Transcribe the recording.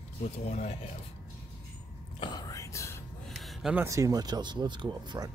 with the one I have. All right. I'm not seeing much else, so let's go up front.